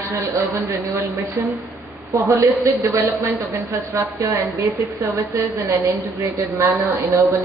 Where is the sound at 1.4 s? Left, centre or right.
Right.